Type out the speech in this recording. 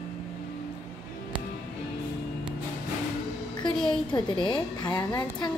크리에이터들의 다양한